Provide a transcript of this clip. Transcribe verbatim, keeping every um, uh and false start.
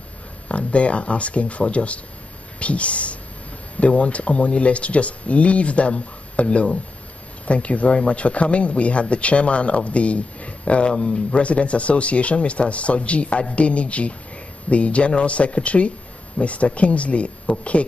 And they are asking for just peace. They want Omoniles to just leave them alone. Thank you very much for coming. We had the chairman of the um, Residents Association, Mister Soji Adeniji, the General Secretary, Mister Kingsley Okeke.